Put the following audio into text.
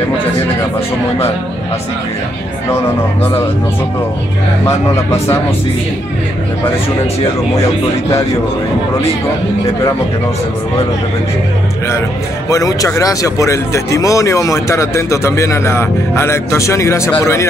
Hay mucha gente que la pasó muy mal, así que nosotros más no la pasamos y me pareció un encierro muy autoritario e prolijo, esperamos que no se vuelva a repetir. Claro. Bueno, muchas gracias por el testimonio, vamos a estar atentos también a la actuación y gracias por venir.